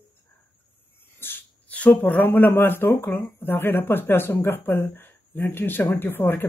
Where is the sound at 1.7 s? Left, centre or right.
Left.